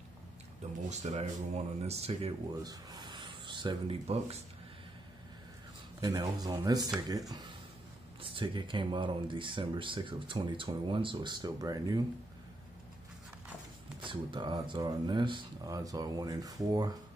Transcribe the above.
The most that I ever won on this ticket was 70 bucks. And that was on this ticket. This ticket came out on December 6th of 2021, so it's still brand new. Let's see what the odds are on this. The odds are 1 in 4.